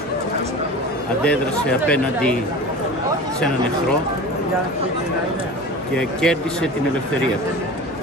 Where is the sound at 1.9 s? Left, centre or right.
Centre.